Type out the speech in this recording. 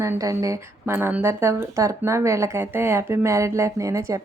అంటండి. మన అందరి తరపున వీళ్ళకైతే happy married life నేనే.